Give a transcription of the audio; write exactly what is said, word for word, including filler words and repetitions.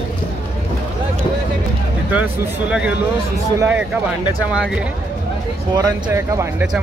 तिथं सुसूला गेलो. सुसूला एका भांड्याच्या मागे, पोरांच्या एका भांड्याच्या.